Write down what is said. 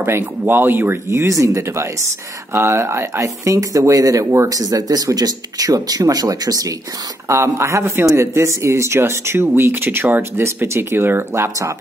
Bank while you are using the device. I think the way that it works is that this would just chew up too much electricity. I have a feeling that this is just too weak to charge this particular laptop.